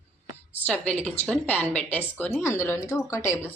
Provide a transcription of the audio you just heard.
stove వెలిగించుకొని pan పెట్టేసుకొని అందులోనికి ఒక టేబుల్